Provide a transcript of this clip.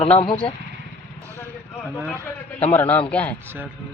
નામ શું છે? તમારું નામ ક્યાં હે?